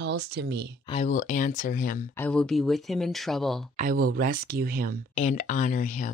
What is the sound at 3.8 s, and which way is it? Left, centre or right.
Speech, right.